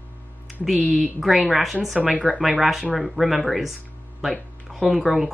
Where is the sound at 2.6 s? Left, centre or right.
Centre.